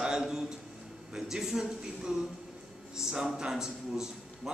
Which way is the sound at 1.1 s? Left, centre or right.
Centre.